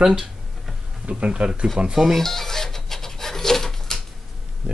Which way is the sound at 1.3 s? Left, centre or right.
Right.